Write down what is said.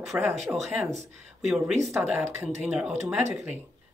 Crash or hangs, we will restart the AppContainer automatically.